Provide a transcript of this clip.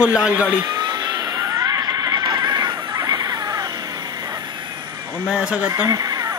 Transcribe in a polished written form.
लाल गाड़ी। और मैं ऐसा करता हूँ।